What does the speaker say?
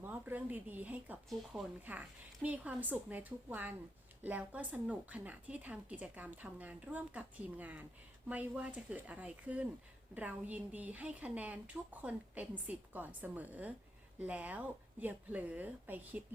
มอบเรื่องดีๆ ให้กับผู้คนค่ะ มีความสุขในทุกวัน แล้วก็สนุกขณะที่ทำกิจกรรมทำงานร่วมกับทีมงาน ไม่ว่าจะเกิดอะไรขึ้น เรายินดีให้คะแนนทุกคนเต็ม10ก่อนเสมอ แล้วอย่าเผลอไปคิด